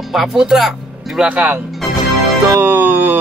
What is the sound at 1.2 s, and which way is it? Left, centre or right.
Speech, centre.